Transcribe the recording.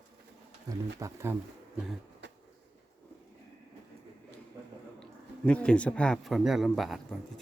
อันนี้ปากถ้ำนะฮะ นึกถึงสภาพความยากลำบากตอนที่